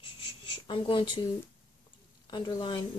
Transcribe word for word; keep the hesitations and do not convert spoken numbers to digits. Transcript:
I'm going to underline.